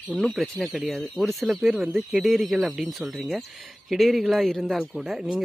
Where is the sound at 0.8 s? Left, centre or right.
Centre.